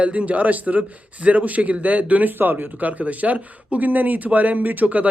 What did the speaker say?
Geldiğince araştırıp sizlere bu şekilde dönüş sağlıyorduk arkadaşlar. Bugünden itibaren birçok aday